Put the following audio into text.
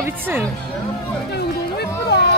미친. 야, 여기 너무 예쁘다.